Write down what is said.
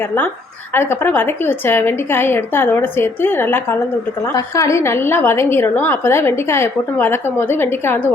அதுக்கப்புறம் வதக்கி வச்ச வெண்டைக்காயை எடுத்து அதோடு சேர்த்து நல்லா கலந்து விட்டுக்கலாம். தக்காளி நல்லா வதங்கிடணும். அப்போ தான் வெண்டைக்காயை போட்டு வதக்கும் போது வெண்டைக்காய் வந்து.